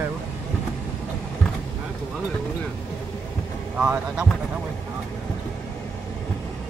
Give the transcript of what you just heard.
Rồi, tao tóc đi, tao tóc đi.